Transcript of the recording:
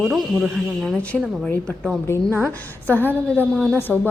முருகனை நினச்சி நம்ம வழிபட்டோம் அப்படின்னா சகல விதமான.